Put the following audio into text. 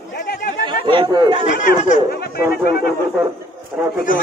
एक स्कूल के champion goalkeeper.